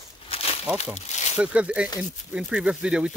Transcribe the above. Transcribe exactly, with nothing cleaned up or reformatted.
Awesome. So, because in, in previous video we